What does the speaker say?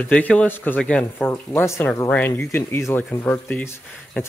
Ridiculous, because again, for less than a grand, you can easily convert these into